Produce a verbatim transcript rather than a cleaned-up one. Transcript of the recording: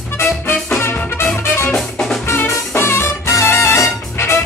(no speech)